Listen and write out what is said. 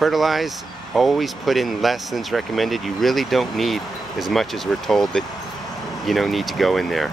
Fertilize, always put in less than's recommended. You really don't need as much as we're told that you need to go in there.